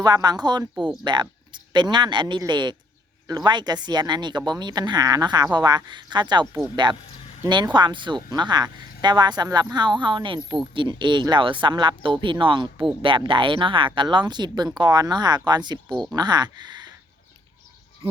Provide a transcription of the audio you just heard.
ว่าบางคนปลูกแบบเป็นงานอดิเรก วัยเกษียณ อันนี้ก็บ่มีปัญหาเนาะค่ะ เพราะว่าเขาเจ้าปลูกแบบเน้นความสุขเนาะค่ะ แต่ว่าสำหรับเฮา เฮาเน้นปลูกกินเอง แล้วสำหรับตัวพี่น้องปลูกแบบใดเนาะค่ะ ก็ลองคิดเบิ่งก่อนเนาะค่ะ ก่อนสิปลูกเนาะค่ะ